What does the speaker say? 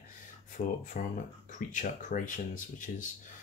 From Creature Creations, which is